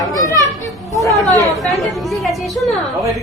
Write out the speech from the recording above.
ও বাবা, প্যান্টটা ভিজে গেছে, এসো না।